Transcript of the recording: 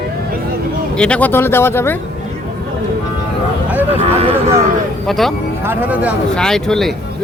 এটা কত হলে দেওয়া যাবে? কত? 60 হলে।